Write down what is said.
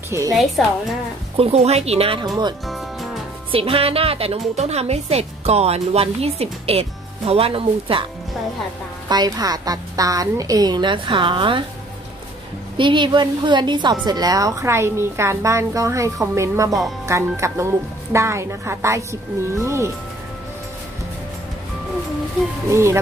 เค เหลืออีก2หน้า คุณครูให้กี่หน้าทั้งหมด 15 หน้าแต่น้องมุกต้องทำให้เสร็จก่อนวันที่ 11 เพราะว่าน้องมุกจะ ไปผ่าตา ไปผ่าตัดตาเองนะคะ พี่ๆเพื่อนๆที่สอบเสร็จแล้วใครมีการบ้านก็ให้คอมเมนต์มาบอกกันกับน้องมุกได้นะคะ ใต้คลิปนี้ นี่